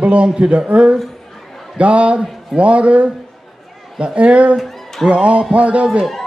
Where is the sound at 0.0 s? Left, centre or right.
Right.